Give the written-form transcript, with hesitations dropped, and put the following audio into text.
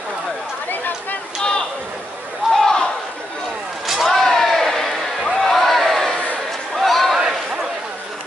あれ何回も。